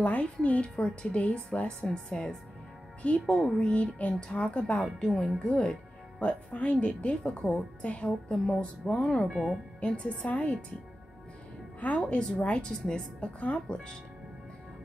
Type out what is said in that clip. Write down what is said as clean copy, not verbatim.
Life need for today's lesson says, people read and talk about doing good, but find it difficult to help the most vulnerable in society. How is righteousness accomplished?